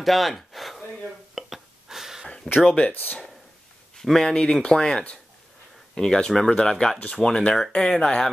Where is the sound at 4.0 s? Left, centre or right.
Centre.